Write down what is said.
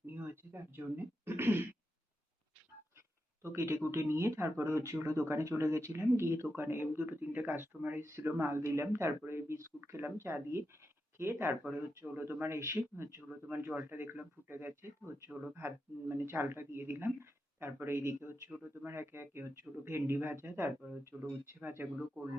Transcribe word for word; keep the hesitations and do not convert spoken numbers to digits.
হয়েছে তার জন্যে। তো কেটে কুটে নিয়ে তারপরে হচ্ছে হলো দোকানে চলে গেছিলাম। গিয়ে দোকানে দুটো তিনটে কাস্টমার এসেছিলো, মাল দিলাম, তারপরে বিস্কুট খেলাম চা দিয়ে খেয়ে। তারপরে হচ্ছে হলো তোমার এসে হচ্ছে হলো তোমার জলটা দেখলাম ফুটে গেছে, তো হচ্ছে হলো ভাত মানে চালটা দিয়ে দিলাম। তারপরে এইদিকে হচ্ছে হলো তোমার একে একে হচ্ছে হলো ভেন্ডি ভাজা, তারপরে হচ্ছে হলো উচ্ছে ভাজাগুলো করলাম।